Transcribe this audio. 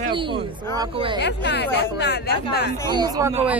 Please walk away. That's not. Please walk away.